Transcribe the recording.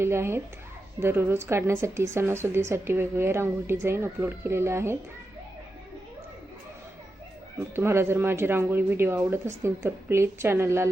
आहेत. दररोज काढण्यासाठी, सणासुदीसाठी वेगवेगळ्या रांगोळी डिझाईन अपलोड केलेल्या आहेत. तुम्हाला जर माझे रांगोळी व्हिडिओ आवडत असतील तर प्लीज चॅनलला.